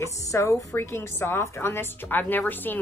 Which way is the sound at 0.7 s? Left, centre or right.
Left.